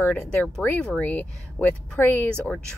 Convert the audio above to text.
Their bravery with praise or